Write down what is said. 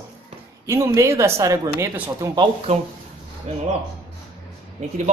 E no meio dessa área gourmet, pessoal, tem um balcão. Tá vendo lá? Tem aquele